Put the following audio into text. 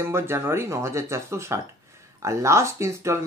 January 9,460। R last installment.